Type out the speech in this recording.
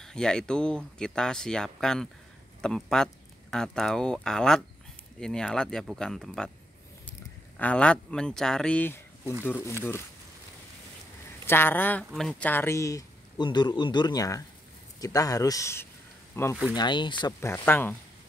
Yaitu kita siapkan tempat atau alat. Ini alat ya, bukan tempat. Alat mencari undur-undur. Cara mencari undur-undurnya, kita harus mempunyai sebatang.